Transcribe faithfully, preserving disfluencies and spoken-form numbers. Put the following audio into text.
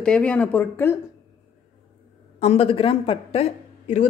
தேவையான பொருட்கள்: ஐம்பது கிராம் பட்டை, இருபது.